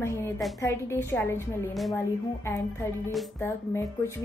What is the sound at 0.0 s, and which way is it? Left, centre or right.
A woman's voice, centre.